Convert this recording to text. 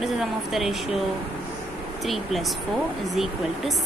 What is the sum of the ratio? 3 plus 4 is equal to